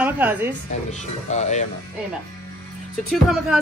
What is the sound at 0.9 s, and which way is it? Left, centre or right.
Speech, centre.